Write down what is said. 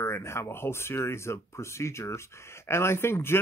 And have a whole series of procedures. And I think